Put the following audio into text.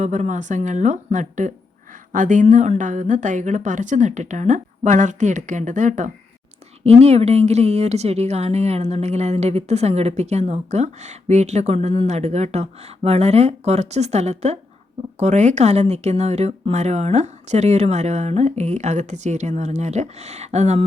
October മാസങ്ങളിലോ നട്ട് അതിൽ നിന്ന് ഉണ്ടാകുന്ന തൈകൾ പറിച്ച് നട്ടിട്ടാണ് വളർത്തിയെടുക്കേണ്ടത് കേട്ടോ. ഇനി എവിടെയെങ്കിലും ഈ ഒരു ചെടി കാണുകയാണെന്നുണ്ടെങ്കിൽ അതിന്റെ വിത്ത് സംഘടിപ്പിക്കാൻ നോക്കുക, വീട്ടിൽ കൊണ്ടുവന്ന് നടുക കേട്ടോ. വളരെ കുറച്ച് സ്ഥലത്ത് കുറേ കാലം നിൽക്കുന്ന ഒരു മരമാണ്, ചെറിയൊരു മരമാണ് ഈ അഗത്തിച്ചീര എന്ന് പറഞ്ഞാൽ. അത്.